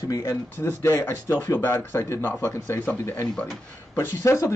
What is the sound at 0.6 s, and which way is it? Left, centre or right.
A man's voice, left.